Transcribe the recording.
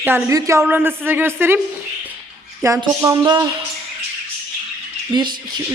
Yani büyük yavrularını da size göstereyim. Yani toplamda 1, 2,